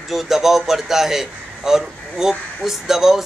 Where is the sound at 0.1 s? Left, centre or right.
Centre.